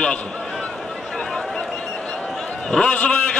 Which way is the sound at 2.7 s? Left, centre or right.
Left.